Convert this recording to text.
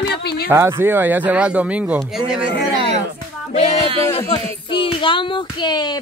Ah, sí, ya se va el domingo. Si digamos que